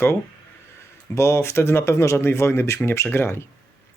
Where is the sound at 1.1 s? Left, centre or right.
Left.